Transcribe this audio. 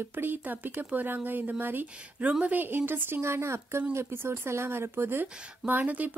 எப்படி தப்பிக்க போறாங்க? இந்த மாதிரி ரொம்பவே இன்ட்ரெஸ்டிங்கான அப்கமிங் எபிசோட்ஸ் எல்லாம் வரப்போது. வானத்தை.